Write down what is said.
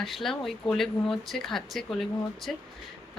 আসলাম, ওই কোলে ঘুমোচ্ছে, খাচ্ছে, কোলে ঘুমোচ্ছে।